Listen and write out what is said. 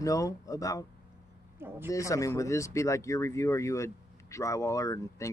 Know about this? I mean, would this be like your review? Are you a drywaller and